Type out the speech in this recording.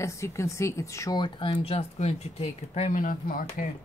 As you can see, it's short. I'm just going to take a permanent marker.